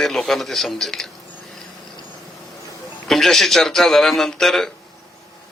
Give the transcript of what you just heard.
लोकांना ते समजेल. तुमच्याशी चर्चा झाल्यानंतर.